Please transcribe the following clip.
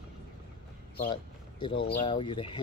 But it'll allow you to